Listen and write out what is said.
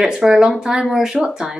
It's for a long time or a short time.